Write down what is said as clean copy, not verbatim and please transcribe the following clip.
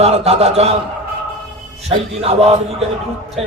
দাদা যান সেই দিন আওয়ামী লীগের বিরুদ্ধে।